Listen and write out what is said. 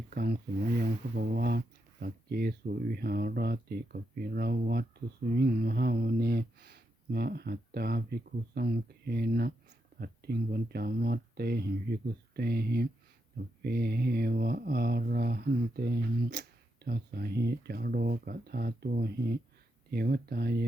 Ekaṃ samayaṃ bhagavā sakkesu viharati kapilavatthusmiṃ mahāvane mahatā bhikkhusaṅghena saddhiṃ pañcamattehi bhikkhusatehi sabbeheva arahantehi. Dasahi ca lokadhātūhi devatā